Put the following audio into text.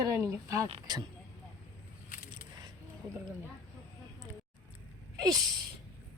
থাক। ইস।